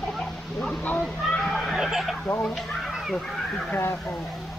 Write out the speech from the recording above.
Don't. Just be careful.